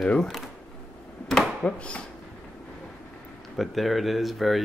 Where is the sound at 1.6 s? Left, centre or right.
Centre.